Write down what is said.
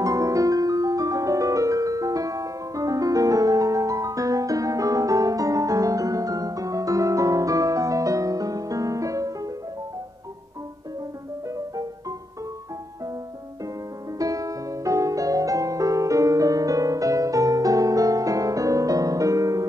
(no speech)